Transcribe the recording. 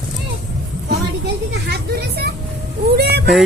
বাবা থেকে হাত ধরেছে উড়ে। এই।